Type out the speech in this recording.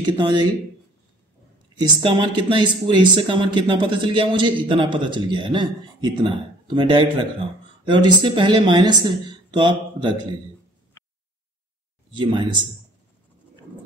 कितना हो जाएगी, इसका मान कितना, इस पूरे हिस्से का मान कितना पता चल गया मुझे, इतना पता चल गया है ना, इतना है, तो मैं डायरेक्ट रख रहा हूँ। और इससे पहले माइनस है तो आप रख लीजिए, ये माइनस है।